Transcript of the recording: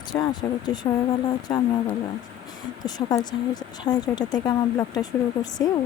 আশা করছি সবাই ভালো আছো, আমিও ভালো আছি। তো সকাল 6:30 থেকে আমার ব্লগটা শুরু করছি।